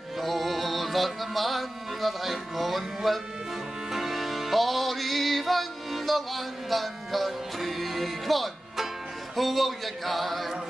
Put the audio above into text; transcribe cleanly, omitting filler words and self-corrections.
Know that the man that I'm going with, or even the land and country. Come on, will you gang?